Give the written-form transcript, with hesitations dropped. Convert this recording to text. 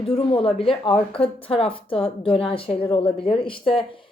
Durum olabilir. Arka tarafta dönen şeyler olabilir. İşte.